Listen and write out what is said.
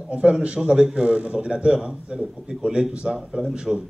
On fait la même chose avec nos ordinateurs, hein. C'est le copier-coller, tout ça, on fait la même chose.